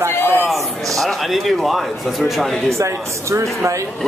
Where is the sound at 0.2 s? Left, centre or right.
Left.